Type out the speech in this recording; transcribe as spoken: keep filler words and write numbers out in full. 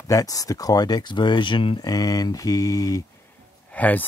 That's the Kydex version, and he has